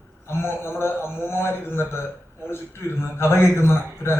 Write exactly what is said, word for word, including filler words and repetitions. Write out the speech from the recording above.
അമ്മ നമ്മുടെ അമ്മൂമ്മമാരിരുന്നിട്ട് നമ്മൾ ചുറ്റും ഇരുന്ന് കഥ കേൾക്കുന്ന ഒരു.